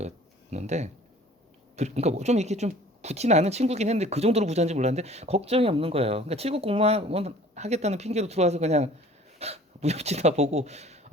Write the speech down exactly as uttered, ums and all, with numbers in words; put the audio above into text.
였는데 그- 그러니까 뭐 좀 이렇게 좀 부티나는 친구긴 했는데 그 정도로 부자인지 몰랐는데 걱정이 없는 거예요. 그러니까 칠급 공무원 하겠다는 핑계로 들어와서 그냥 무협지나 보고.